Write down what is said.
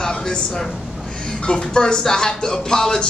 I miss her. But first I have to apologize.